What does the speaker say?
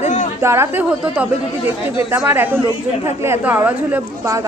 দাঁড়াতে হতো তবে যদি দেখতে পেতাম। আর এত লোকজন থাকলে, এত আওয়াজ হলে বা।